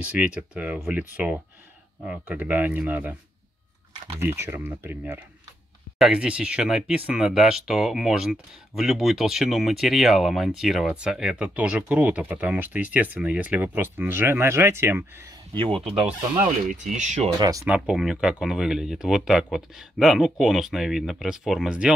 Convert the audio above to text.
Светит в лицо, когда не надо. Вечером, например. Как здесь еще написано, да, что может в любую толщину материала монтироваться. Это тоже круто, потому что, естественно, если вы просто нажатием его туда устанавливаете, еще раз напомню, как он выглядит. Вот так вот. Да, ну конусная видно, пресс-форма сделана.